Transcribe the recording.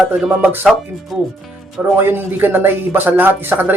Talaga mag self-improve. Pero ngayon hindi ka na naiiba sa lahat, isa ka na rin.